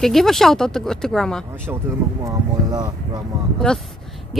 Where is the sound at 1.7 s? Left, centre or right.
Centre.